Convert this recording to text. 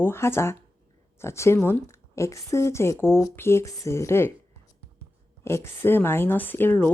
하자. 자, 질문. x제곱 px를 x-1로.